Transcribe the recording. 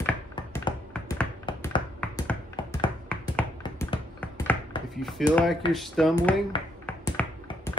If you feel like you're stumbling,